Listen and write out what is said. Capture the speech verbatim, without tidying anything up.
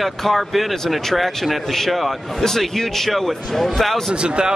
Uh, car been as an attraction at the show? This is a huge show with thousands and thousands.